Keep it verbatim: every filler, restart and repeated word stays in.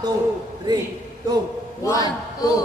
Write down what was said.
Two, three, two, one, two.